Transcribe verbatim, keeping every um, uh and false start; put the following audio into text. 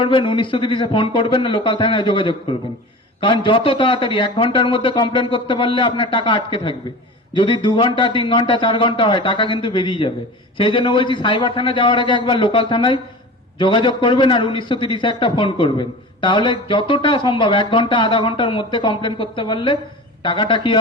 করবেন, উনিশশো তিরিশে ফোন করবেন না, লোকাল থানায় যোগাযোগ করবেন। কারণ যত তাড়াতাড়ি এক ঘন্টার মধ্যে কমপ্লেন করতে পারলে আপনার টাকা আটকে থাকবে। যদি দু ঘন্টা, তিন ঘন্টা, চার ঘন্টা হয়, টাকা কিন্তু বেরিয়ে যাবে। সেই জন্য বলছি, সাইবার থানায় যাওয়ার আগে একবার লোকাল থানায় যোগাযোগ করবেন আর উনিশশো তিরিশে একটা ফোন করবেন। তাহলে যতটা সম্ভব এক ঘন্টা আধা ঘন্টার মধ্যে কমপ্লেন করতে পারলে টাকাটা কি।